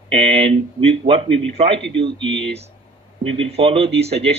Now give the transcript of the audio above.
And what we will try to do is we will follow the suggestions.